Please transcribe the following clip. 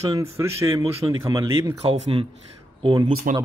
Frische Muscheln, die kann man lebend kaufen und muss man aber